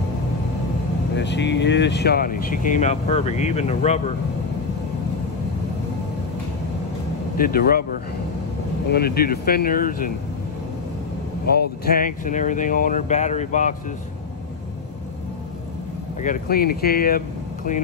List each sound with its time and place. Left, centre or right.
1.1 s speech: left
7.3 s speech: left
8.9 s speech: left
11.8 s speech: left
16.2 s speech: left